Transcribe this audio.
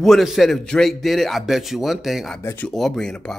Would have said if Drake did it, I bet you one thing, I bet you Aubrey ain't apologizing.